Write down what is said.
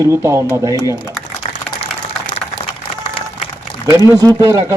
తిరుగుతా ఉన్నా ధైర్యంగా. వెన్ను చూపే రకం.